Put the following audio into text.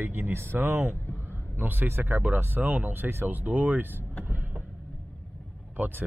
Ignição, não sei se é carburação, não sei se é os dois. Pode ser.